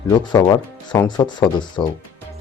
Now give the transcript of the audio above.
লোকসভার সংসদ সদস্যও।